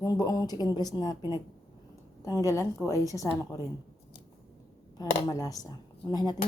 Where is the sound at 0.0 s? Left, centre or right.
Centre.